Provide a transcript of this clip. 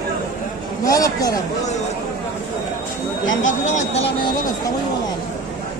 9000 টাকা। লম্বা করে মাছ তাহলে নিয়ে ব্যস্ত হইব না।